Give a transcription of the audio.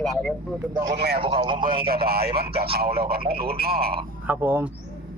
หลาย FC เป็นบ่คุณแม่พวกเขามาเบิ่งก็ได้ มันก็เข้าแล้วก็มันหลุดเนาะ ครับผม